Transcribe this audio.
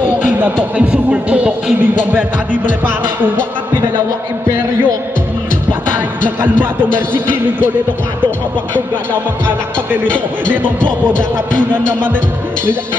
Tinatok ay sumulputok, iniwang berta, di mali parang uwak at pinalawak imperyo. Patay ng kalmado, mercy killing ko edukado habang tungga lamang alak pagkalito. Nitong bobo natapunan naman.